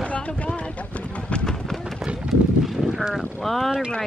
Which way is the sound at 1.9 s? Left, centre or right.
Centre.